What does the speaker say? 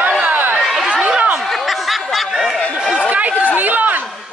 Het is Milan. Moet goed kijken, het is Milan.